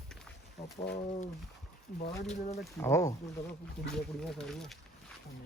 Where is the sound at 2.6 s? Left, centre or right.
Centre.